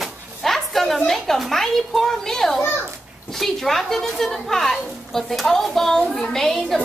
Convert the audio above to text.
That's gonna make a mighty poor meal." She dropped it into the pot, but the old bone remained.